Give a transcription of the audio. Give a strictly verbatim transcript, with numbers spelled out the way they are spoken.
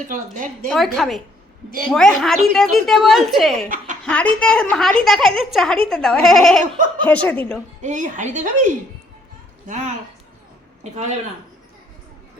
দেখ দেখ। ওই খাবে, ওই হাঁড়িতে দিতে বলছে, হাঁড়িতে, হাঁড়ি দেখাই দিচ্ছে, হাঁড়িতে দাও। হেসে দিল। এই হাঁড়িতে খাবি না, এ খাওয়া যাবে না।